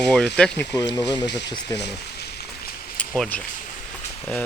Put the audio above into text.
Новою технікою, новими запчастинами. Отже,